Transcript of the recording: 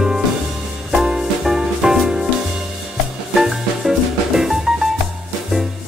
(no speech)